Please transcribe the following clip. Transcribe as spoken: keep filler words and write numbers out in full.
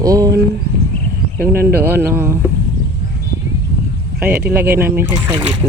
Yung nandoon, oh. Kaya nilagay namin siya sa gitna.